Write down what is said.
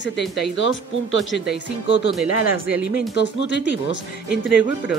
72.85 toneladas de alimentos nutritivos entregó el programa.